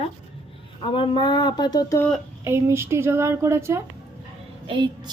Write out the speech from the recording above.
আমার মা আপাতত এই মিষ্টি জোগাড় করেছে, এই।